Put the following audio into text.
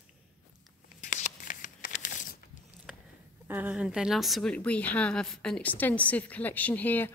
And then lastly, we have an extensive collection here.